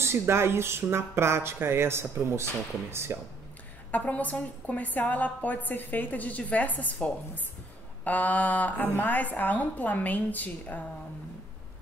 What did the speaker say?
Se dá isso na prática, essa promoção comercial? A promoção comercial ela pode ser feita de diversas formas. A amplamente